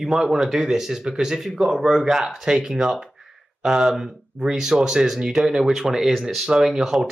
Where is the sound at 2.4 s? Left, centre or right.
Centre.